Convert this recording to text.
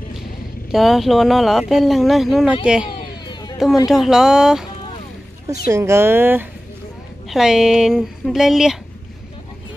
Cho luôn nó lỡ bên lăng nè nó chè tôi mình cho lo cái sự ngỡ lại lên lia.